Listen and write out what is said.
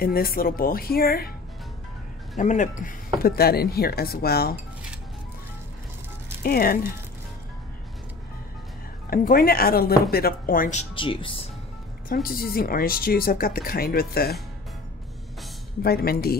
In this little bowl here. I'm going to put that in here as well. And I'm going to add a little bit of orange juice. So I'm just using orange juice. I've got the kind with the vitamin D.